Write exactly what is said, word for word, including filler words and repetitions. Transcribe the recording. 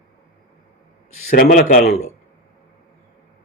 శ్రమల కాలంలో.